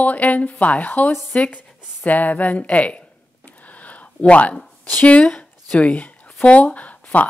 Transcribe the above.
And 5, 6, 7, 8. 1, 2, 3, 4, 5.